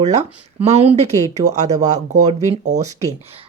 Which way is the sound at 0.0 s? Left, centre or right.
Right.